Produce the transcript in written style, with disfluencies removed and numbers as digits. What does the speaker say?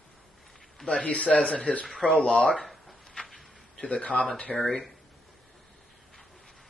But he says in his prologue to the commentary,